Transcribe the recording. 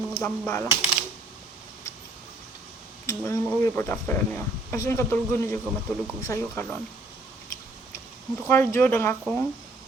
Mga tambal. Ano mo report after niya. Kasi katulog na ko, matulog kog sayo karon. Ang cardio ang akong.